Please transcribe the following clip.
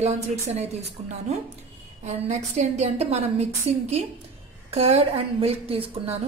Seeds అనేవి తీసుకున్నాను. And next ఏంటి అంటే మనం మిక్సింగ్కి curd and milk తీసుకున్నాను.